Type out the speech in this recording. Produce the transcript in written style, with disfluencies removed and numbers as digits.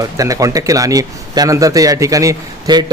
त्यांना कॉन्टॅक्ट केला आणि त्यानंतर ते या ठिकाणी थेट.